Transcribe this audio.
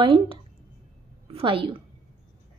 0.5.